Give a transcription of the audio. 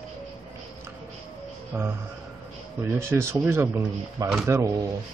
역시 소비자분 말대로.